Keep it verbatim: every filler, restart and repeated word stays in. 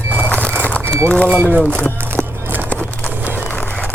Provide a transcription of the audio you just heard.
গোলবালা নেবে বলছে।